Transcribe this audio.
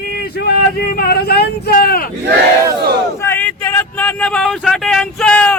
शिवाजी महाराजांचा, साहित्य रत्न अण्णाभाऊ साठे यांचा.